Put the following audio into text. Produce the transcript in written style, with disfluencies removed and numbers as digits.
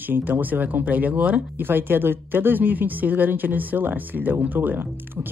Então você vai comprar ele agora e vai ter até 2026 garantia nesse celular, se ele der algum problema. O que